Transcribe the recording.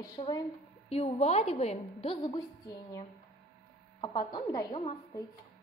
Смешиваем и увариваем до загустения, а потом даем остыть.